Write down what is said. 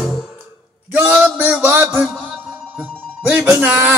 Gonna be wiping, baby now.